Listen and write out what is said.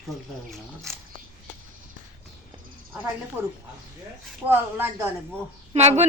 আঠাইলে পড়ুক, call line দেওয়া লাগবো। মাগো।